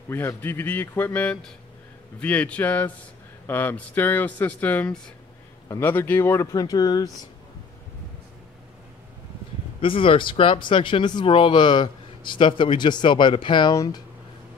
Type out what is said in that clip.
We have DVD equipment, VHS, stereo systems, another Gaylord of printers. This is our scrap section. This is where all the stuff that we just sell by the pound.